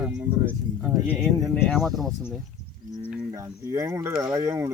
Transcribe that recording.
ముందర వేసింది. ఏంటండి, ఏమాత్రం వస్తుంది? దానికి ఏమి ఉండదు, అలాగేమి ఉండదు.